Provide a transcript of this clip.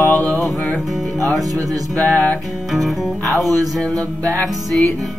All over, he arched with his back. I was in the back seat and